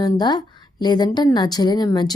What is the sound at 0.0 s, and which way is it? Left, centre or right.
A woman's voice, centre.